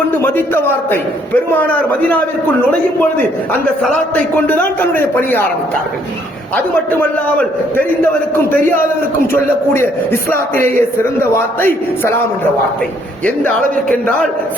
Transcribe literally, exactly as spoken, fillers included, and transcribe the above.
கொண்டு மதித்த வார்த்தை. பெருமானார் மதீனாவிற்குள் நுழையும் பொழுது அந்த சலாத்தை கொண்டுதான் தன்னுடைய பணியை ஆரம்பித்தார்கள். அது மட்டுமல்லாமல் தெரிந்தவருக்கும் தெரியாதவருக்கும் சொல்லக்கூடிய இஸ்லாத்திலேயே சிறந்த வார்த்தை சலாம் என்ற வார்த்தை. எந்த அளவிற்கென்றால்.